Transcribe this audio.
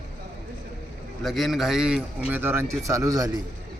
लगीन घाई उमेदवारांची चालू झाली.